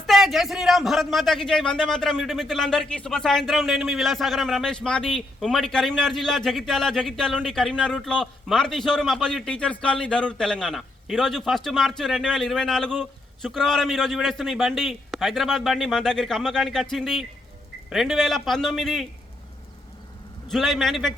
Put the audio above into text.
నమస్తే, జై శ్రీరామ్, భారత్ మాతాకి జై, వందే మాతరం. యూట్యూబ్ మిత్రులందరికీ శుభ సాయంత్రం. నేను మీ విలాసాగరం రమేష్. మాది ఉమ్మడి కరీంనగర్ జిల్లా జగిత్యాల, జగిత్యాల నుండి కరీంనగర్ రూట్లో Maruti showroom opposite teachers colony, Dharur, Telangana. ఈరోజు 1 మార్చి 2024 శుక్రవారం. ఈరోజు విడేస్తున్న ఈ బండి హైదరాబాద్ బండి మన దగ్గరికి అమ్మకానికి వచ్చింది. 2019 July manufacturing.